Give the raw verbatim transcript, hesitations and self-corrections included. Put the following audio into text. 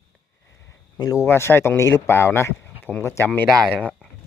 ไม่รู้ว่าใช่ตรงนี้หรือเปล่านะ ผมก็จำไม่ได้แล้ว